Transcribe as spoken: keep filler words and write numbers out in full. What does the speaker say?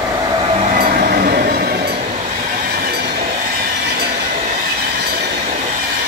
(no speech)